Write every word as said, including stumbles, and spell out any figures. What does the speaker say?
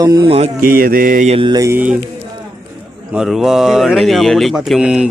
ஆக்கியதே இல்லை மறுவா நெறியளிக்கும்.